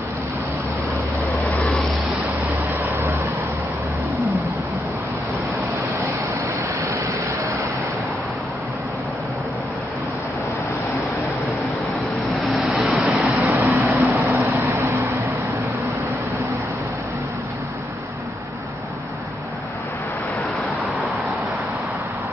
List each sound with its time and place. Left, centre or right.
1.5 s vehicle: left
2.4 s vehicle: right
12.4 s vehicle: centre
13.0 s vehicle: centre
14.1 s vehicle: right